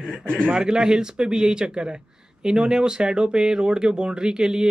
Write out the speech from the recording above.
मार्गला hills पे भी यही चक्कर है, इन्होंने वो साइडों पे रोड के बाउंड्री के लिए।